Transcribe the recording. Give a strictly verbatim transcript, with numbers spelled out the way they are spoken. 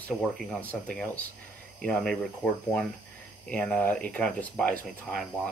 Still working on something else, you know, I may record one, and uh, it kind of just buys me time while